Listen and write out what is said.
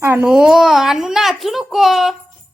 अनु, अनु, नाचू नको.